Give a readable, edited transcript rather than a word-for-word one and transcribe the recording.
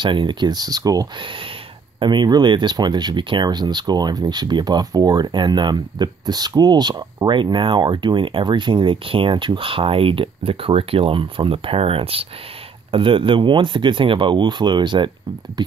Sending the kids to school. I mean, really, at this point, there should be cameras in the school and everything should be above board. And the schools right now are doing everything they can to hide the curriculum from the parents. The good thing about WuFlu is that